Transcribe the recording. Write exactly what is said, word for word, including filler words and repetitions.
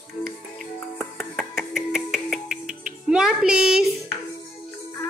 More, please.